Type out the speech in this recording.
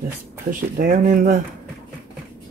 Just push it down in the